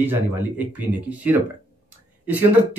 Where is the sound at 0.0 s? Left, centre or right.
Centre.